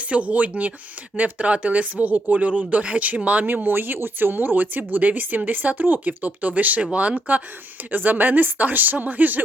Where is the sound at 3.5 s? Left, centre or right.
Right.